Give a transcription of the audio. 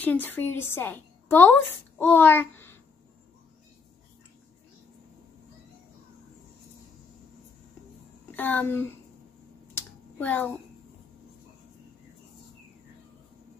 For you to say. Both or well.